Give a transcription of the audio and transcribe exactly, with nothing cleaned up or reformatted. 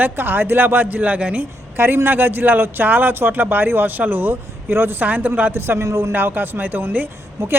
ఆదిలాబాద్ జిల్లా కానీ, కరీంనగర్ జిల్లాలో చాలా చోట్ల భారీ వర్షాలు ఈరోజు సాయంత్రం రాత్రి సమయంలో ఉండే అవకాశం అయితే ఉంది. ముఖ్యంగా.